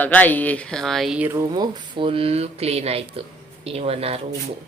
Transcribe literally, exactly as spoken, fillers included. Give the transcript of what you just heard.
ಆಗ ಈ ಆ, ಈ room full clean ಆಯಿತು, ಇವನ ರೂಮು.